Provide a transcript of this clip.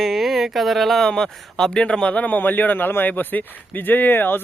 கதறலாமா அப்படின்ற மாதிரி தான் நம்ம மல்லியோட நிலமை ஆகிப்போச்சு. விஜய்.